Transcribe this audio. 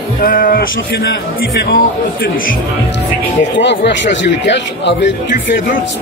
Championnats différents obtenus. Pourquoi avoir choisi le catch? Avais-tu fait d'autres